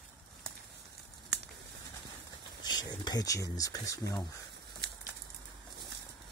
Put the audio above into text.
Shitting pigeons piss me off.